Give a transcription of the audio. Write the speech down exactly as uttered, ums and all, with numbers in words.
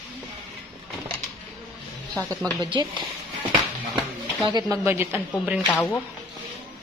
Sakit mag-budget. Bakit mag-budget ang pobreng tao?